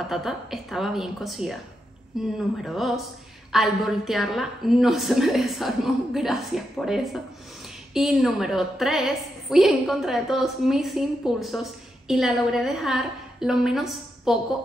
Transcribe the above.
Patata estaba bien cocida. Número 2, al voltearla no se me desarmó, gracias por eso. Y número 3, fui en contra de todos mis impulsos y la logré dejar lo menos poco.